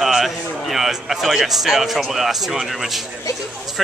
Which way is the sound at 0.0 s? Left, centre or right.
Centre.